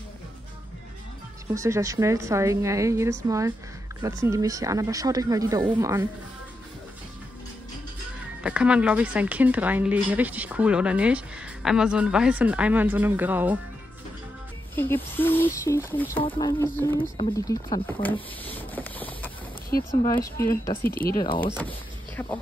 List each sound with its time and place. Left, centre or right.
1.5 s a woman's voice: centre
8.4 s speech: centre
14.8 s speech: centre
17.8 s a sound: centre
20.3 s speech: centre
20.9 s speech: left
21.2 s speech: centre